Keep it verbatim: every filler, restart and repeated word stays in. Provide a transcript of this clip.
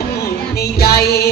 ในใจ